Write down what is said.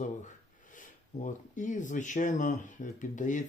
От. І, звичайно, піддається.